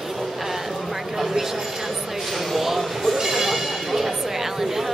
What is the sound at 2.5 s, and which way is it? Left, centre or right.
Speech, centre.